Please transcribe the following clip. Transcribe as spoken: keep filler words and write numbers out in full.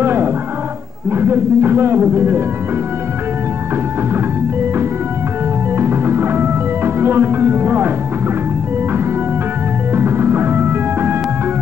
Love. These J C Love up in here. You wanna see the party.